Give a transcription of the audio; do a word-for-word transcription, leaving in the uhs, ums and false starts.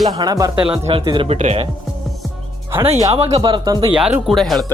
ಹಣ ಬರ್ತಾ ಇಲ್ಲ ಅಂತ ಹೇಳ್ತಿದ್ರು ಬಿಟ್ರೆ ಹಣ ಯಾವಾಗ ಬರುತ್ತಂತ ಯಾರು ಕೂಡ ಹೇಳ್ತಾ.